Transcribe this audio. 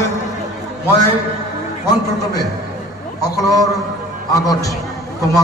মই পোনপ্ৰথমে সকলোৰ আগত ক্ষমা।